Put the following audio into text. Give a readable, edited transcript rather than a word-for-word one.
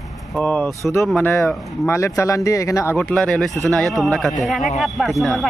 ও, শুধু মানে মালের চালান দিয়ে এখানে আগরতলা রেলওয়ে স্টেশনে আইয়া তোমরা কাটে, ঠিক না?